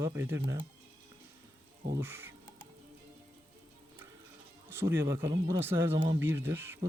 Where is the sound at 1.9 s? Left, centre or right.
Centre.